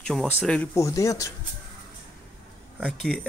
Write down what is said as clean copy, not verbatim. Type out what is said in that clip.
Deixa eu mostrar ele por dentro. Aqui.